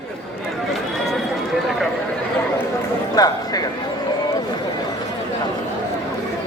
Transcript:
না, ঠিক আছে।